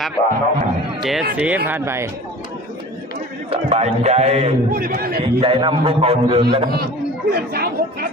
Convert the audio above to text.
ครับ 70 ผ่านไป สบายใจ ดีใจนำพวกเขาเดินแล้ว